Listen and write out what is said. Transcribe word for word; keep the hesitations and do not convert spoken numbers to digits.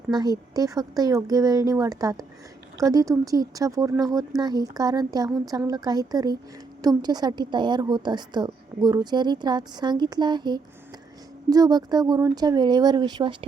नाहीत, ते फक्त योग्य वेळ निवडतात. कधी तुमची इच्छा पूर्ण होत नाही, कारण त्याहून चांगलं काहीतरी तुमच्यासाठी तयार होत असतं. गुरुचरित्रात सांगितलं आहे, जो भक्त गुरूंच्या वेळेवर विश्वास.